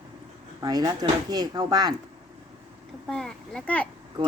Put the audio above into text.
ไปแล้วจระเข้เข้าบ้าน ก็บ้าแล้วก็